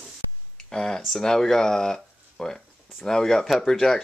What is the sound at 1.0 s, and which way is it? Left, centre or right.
Speech, centre.